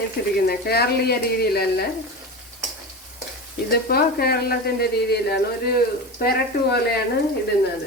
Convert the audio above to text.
വെച്ചിരിക്കുന്നത് കേരളീയ രീതിയിലല്ല, ഇതിപ്പോ കേരളത്തിന്റെ രീതിയിലാണ്. ഒരു പെരട്ട് പോലെയാണ് ഇടുന്നത്.